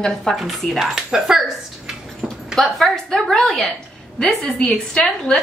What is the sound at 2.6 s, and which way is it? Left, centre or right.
A woman's voice, centre.